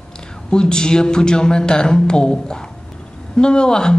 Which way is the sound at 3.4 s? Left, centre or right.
Left.